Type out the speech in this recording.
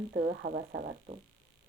हवासा वाटतो.